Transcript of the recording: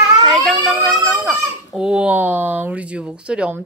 발동동동동동. 우와, 우리 지우 목소리 엄청.